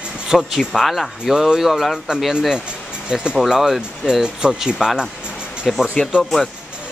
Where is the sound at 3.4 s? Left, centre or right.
Centre.